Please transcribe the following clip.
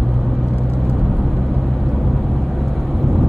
(no speech)